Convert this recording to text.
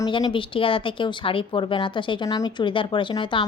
আমি জানি বৃষ্টি কাদাতে কেউ শাড়ি পরবে না, তো সেই জন্য আমি চুড়িদার পরেছি, নয়তো।